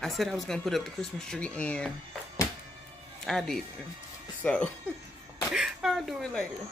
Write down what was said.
I said I was going to put up the Christmas tree and I didn't. So I'll do it later.